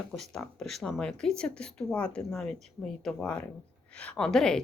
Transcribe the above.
Якось так. Прийшла моя киця тестувати навіть мої товари. А, до речі.